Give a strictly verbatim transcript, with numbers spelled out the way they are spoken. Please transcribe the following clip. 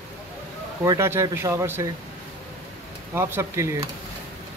क्वेटा चाहे पेशावर से आप सबके लिए।